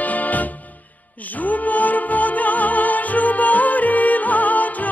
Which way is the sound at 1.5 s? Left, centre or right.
Left.